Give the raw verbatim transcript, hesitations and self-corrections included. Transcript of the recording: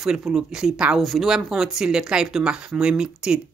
Pou li pa ouvri. Nou wè m pran ti lèt la, epi tou mwen mikte.